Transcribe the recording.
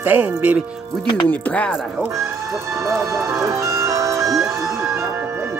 Stand, baby. We're doing you proud, I hope. Put the love on. And yes, indeed, proud to pay.